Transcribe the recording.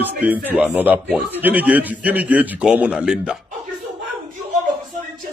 Thing to another point. Gịnị ga-ejikọ mụ na Linda? Okay, so why would you all of a sudden change?